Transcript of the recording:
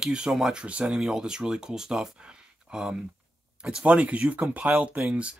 Thank you so much for sending me all this really cool stuff. It's funny because you've compiled things.